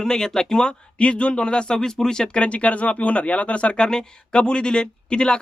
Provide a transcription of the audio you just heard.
घेतला किंवा 30 जून 2026 पूर्वी शेतकऱ्यांची कर्जमाफी होणार, याला तर सरकारने कबुली दिले. किती लाख?